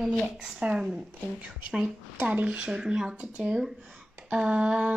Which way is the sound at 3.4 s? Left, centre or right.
Centre.